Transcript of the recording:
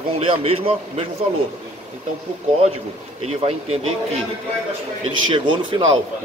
Vão ler o mesmo valor. Então, para o código, ele vai entender que ele chegou no final.